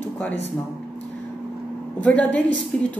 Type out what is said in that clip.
Quaresmal. O verdadeiro espírito